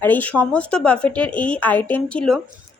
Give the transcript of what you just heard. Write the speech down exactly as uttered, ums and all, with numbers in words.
আর এই সমস্ত বাফেটের এই আইটেম ছিল।